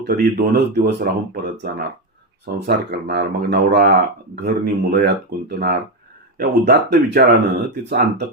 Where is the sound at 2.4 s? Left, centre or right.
Right.